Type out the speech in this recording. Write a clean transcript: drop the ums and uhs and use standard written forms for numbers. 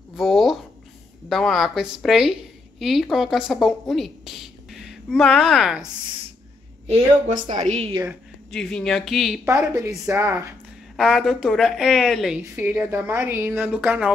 Vou dar uma aqua spray e colocar sabão Unique. Mas eu gostaria de vir aqui parabenizar a doutora Ellen, filha da Marina, do canal.